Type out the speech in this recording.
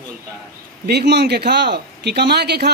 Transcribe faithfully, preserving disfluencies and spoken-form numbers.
बोलता है। भीख मांग के खाओ कि कमा के खाओ।